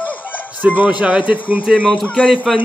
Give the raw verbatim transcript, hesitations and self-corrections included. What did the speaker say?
C'est bon, j'ai arrêté de compter, mais en tout cas les fans.